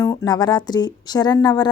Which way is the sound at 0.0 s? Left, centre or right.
Centre.